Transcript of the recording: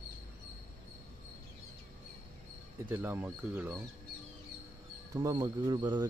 ಇದೆಲ್ಲ ಮಗ್ಗುಗಳು, ತುಂಬ ಮಗ್ಗುಗಳು ಬರೋದಕ್ಕೆ.